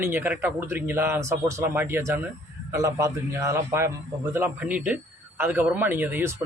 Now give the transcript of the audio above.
நீங்கள் கரெக்டாக கொடுத்துருக்கீங்களா, அந்த சப்போர்ட்ஸ்லாம் மாட்டியாச்சான்னு நல்லா பார்த்துக்குங்க. அதெல்லாம் இதெல்லாம் பண்ணிவிட்டு அதுக்கப்புறமா நீங்கள் இதை யூஸ்.